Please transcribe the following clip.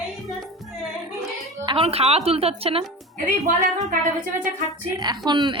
এখন খাওয়া তুলতে হচ্ছে না। এদিকে বল, এখন কাটা বেছে বেছে খাচ্ছি। এখন।